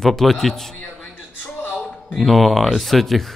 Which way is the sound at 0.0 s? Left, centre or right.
Centre.